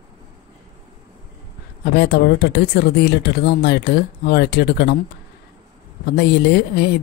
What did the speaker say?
അപ്പോൾ ഏത്തപ്പഴം ഇട്ടിട്ട് ചെറുതീയിലിട്ടിട്ട് നന്നായിട്ട് വഴറ്റിയെടുക്കണം. അപ്പം നെയ്യിൽ.